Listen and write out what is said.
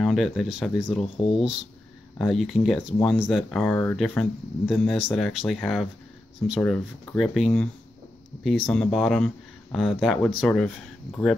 It. They just have these little holes. You can get ones that are different than this that actually have some sort of gripping piece on the bottom. That would sort of grip.